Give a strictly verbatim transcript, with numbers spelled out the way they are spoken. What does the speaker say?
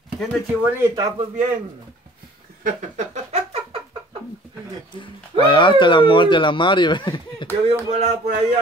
Siendo chibolita, pues bien. Allá está el amor de la Mari, ve. Yo vi un volado por ahí.